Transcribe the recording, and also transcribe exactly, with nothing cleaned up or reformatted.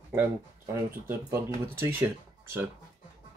And I ordered the bundle with the t-shirt, so.